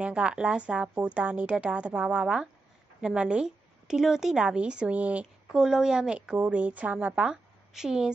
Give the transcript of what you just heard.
ကလစာပိုသာနေတတ်တာသဘာဝပါ။နံပါတ်၄ဒီလိုသိလာပြီဆိုရင်ကိုယ်လုပ်ရမယ့်ဂိုးတွေချမှတ်ပါ။ရှိရင်း။